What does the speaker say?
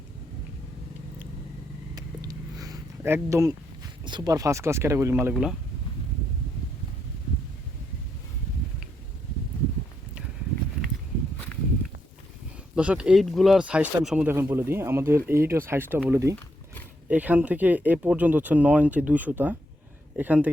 একদম super first class ক্যাটাগরির মাল এগুলা। দর্শক, এইটগুলার সাইজটা আমি সম্বন্ধে এখন বলে দিই। আমাদের এইটার সাইজটা বলে দিই। এখান থেকে এ পর্যন্ত হচ্ছে 9 ইঞ্চি 2 সুতা, এখান থেকে।